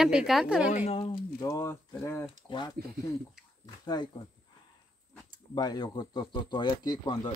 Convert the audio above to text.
Picar, pero 1, 2, 3, 4, 5, 6. Vaya, yo estoy aquí cuando.